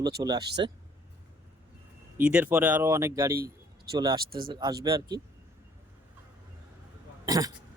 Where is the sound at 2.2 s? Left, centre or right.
Centre.